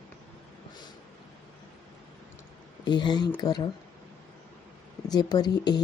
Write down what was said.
ଏହା ହିଁ କର, ଯେପରି ଏହି।